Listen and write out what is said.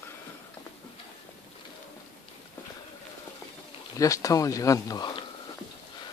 Ya estamos llegando.